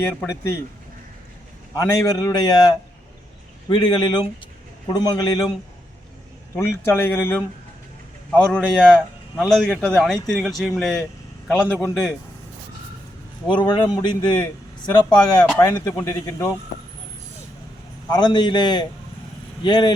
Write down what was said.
ஏற்படுத்தி அனைவருடைய வீடுகளிலும் குடும்பங்களிலும் தொழிற்சாலைகளிலும் அவருடைய நல்லது கெட்டது அனைத்து நிகழ்ச்சிகளிலே கலந்து கொண்டு ஒரு வருடம் முடிந்து சிறப்பாக பயணித்து கொண்டிருக்கின்றோம். அறந்தையிலே ஏழை.